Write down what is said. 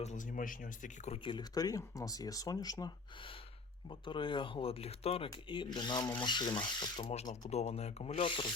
З Німеччини ось такі круті ліхтарі. У нас є сонячна батарея, LED-ліхтарик і динамо-машина. Тобто можна вбудований акумулятор.